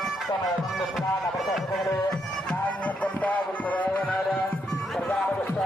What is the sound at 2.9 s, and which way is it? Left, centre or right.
Music, left.